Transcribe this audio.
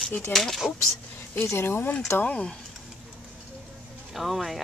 Y tienen, ups, y tienen un montón. Oh my.